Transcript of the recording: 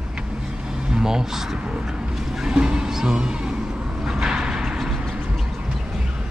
Masterboard. Så.